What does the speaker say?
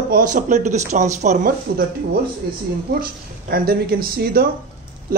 Power supply to this transformer, 230 volts AC inputs, and then we can see the